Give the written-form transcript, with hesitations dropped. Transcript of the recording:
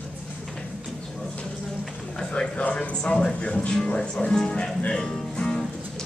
I feel like, I mean, it's not like we have a choice, it's not like it's a bad name.